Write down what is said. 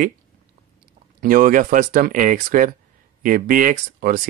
ये हो गया first term a x square, ये बी एक्स और सी।